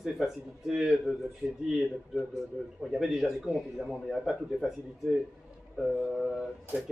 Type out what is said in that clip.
Ces facilités de crédit, il y avait déjà des comptes évidemment, mais il n'y avait pas toutes les facilités.